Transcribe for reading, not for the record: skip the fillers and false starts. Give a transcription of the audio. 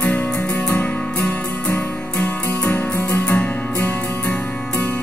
(no speech)